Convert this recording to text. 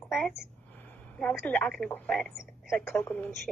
Quest? No, I was do the Ogden Quest. It's like Kokomi and shit.